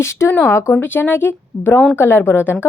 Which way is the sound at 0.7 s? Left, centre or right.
Left.